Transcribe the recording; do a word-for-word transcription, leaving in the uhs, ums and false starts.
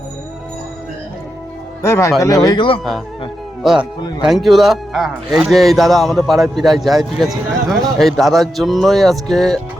এই ভাই, তাহলে হয়ে গেল। হ্যাঁ, thank you দা। হ্যাঁ হ্যাঁ। এই যে এই দাদা আমাদের পাড়ায় প্রায় যায়, ঠিক আছে, এই দাদার জন্যই আজকে।